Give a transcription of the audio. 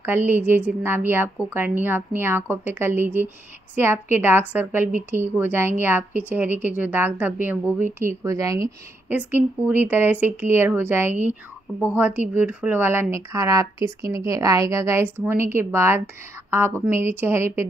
कर लीजिए, जितना भी आपको करनी हो अपनी आंखों पे कर लीजिए। इससे आपके डार्क सर्कल भी ठीक हो जाएंगे, आपके चेहरे के जो दाग धब्बे हैं वो भी ठीक हो जाएंगे, स्किन पूरी तरह से क्लियर हो जाएगी। बहुत ही ब्यूटीफुल वाला निखार आपकी स्किन के आएगा। गाइस, धोने के बाद आप मेरे चेहरे पे।